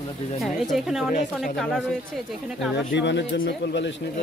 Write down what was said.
হ্যাঁ, এই যে এখানে অনেক অনেক কালার রয়েছে, এই যে এখানে কালার ডিমানের জন্য কোলবালিশ নিতে।